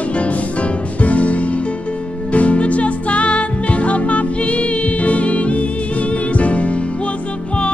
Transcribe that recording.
The chastisement of my peace was upon.